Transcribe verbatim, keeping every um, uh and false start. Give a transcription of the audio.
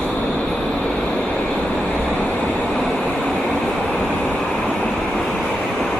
(no speech)